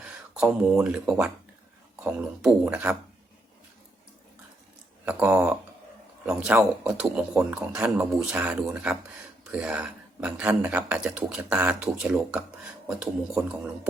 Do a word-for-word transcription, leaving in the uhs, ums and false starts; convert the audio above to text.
ข้อมูลหรือประวัติ ของหลวงปู่นะครับ แล้วก็ ลองเช่าวัตถุมงคลของท่านมาบูชาดูนะครับเผื่อบางท่านนะครับ อาจจะถูกชะตาถูกโฉลกกับวัตถุมงคลของหลวงปู่